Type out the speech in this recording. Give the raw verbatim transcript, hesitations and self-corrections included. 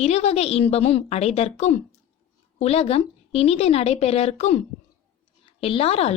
இருவகை இன்பமும் அடைதற்கும் உலகம் இனிது நடைபெறற்கும் எல்லாராலும்.